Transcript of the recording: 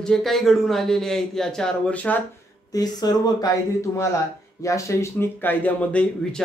जे काही घडून आलेले आहेत या 4 वर्षात, ते सर्व कायदे तुम्हाला या शैक्षणिक कायद्यामध्ये विचार.